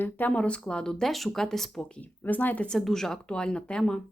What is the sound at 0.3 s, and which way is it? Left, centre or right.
Speech, left.